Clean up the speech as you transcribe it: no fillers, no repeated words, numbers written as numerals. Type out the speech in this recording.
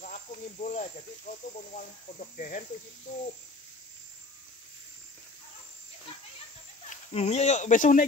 Nah, aku ngimbul lah, jadi kau tuh mau nuang kodok dehen tuh situ. Iya, yuk, besok naik.